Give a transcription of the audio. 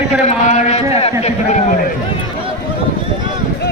করে মারা হয়েছে, একটি একটি করে গোল হয়েছে।